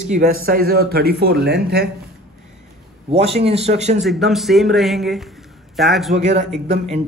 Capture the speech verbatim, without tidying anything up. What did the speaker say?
इसकी waste size है और thirty four length है। वॉशिंग इंस्ट्रक्शंस एकदम सेम रहेंगे, टैग्स वगैरह एकदम।